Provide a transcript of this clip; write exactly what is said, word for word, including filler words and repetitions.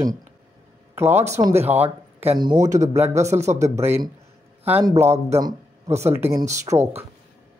Clots from the heart can move to the blood vessels of the brain and block them, resulting in stroke.